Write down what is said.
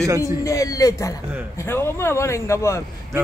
Mindele tala. Okomona bana ingabo wapi?